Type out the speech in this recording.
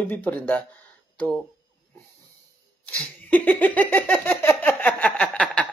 भी परिंदा तो।